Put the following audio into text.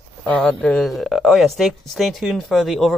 Oh yeah, stay tuned for the